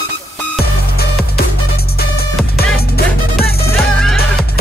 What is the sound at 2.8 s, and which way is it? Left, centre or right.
Music, left.